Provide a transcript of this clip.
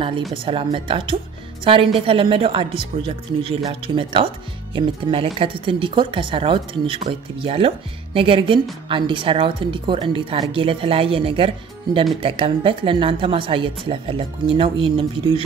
በሰላም መጣችሁ። ዛሬ እንደተለመደው አዲስ ፕሮጀክት ነው ይዤላችሁ የመጣሁት። የምትመለከቱትን decor ከሰራሁት ትንሽ ቆየት ብያለሁ። ነገር ግን አንድ የሰራሁትን decor እንዴት አድርጌ ለተለያየ ነገር እንደምጠቀምበት ለእናንተ ማሳየት ስለፈለግኩኝ ነው ይህንን ቪዲዮ።